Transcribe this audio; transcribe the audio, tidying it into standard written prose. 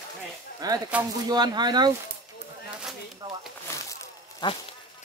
ហើយតកង់គូយន់ហើយនៅ។ ហ៎?